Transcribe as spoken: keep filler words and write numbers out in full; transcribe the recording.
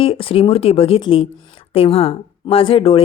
श्रीमूर्ती बघितली तेव्हा माझे डोळे.